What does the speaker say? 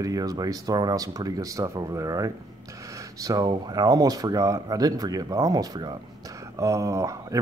Videos, but he's throwing out some pretty good stuff over there, right? So I almost forgot. I didn't forget, but I almost forgot.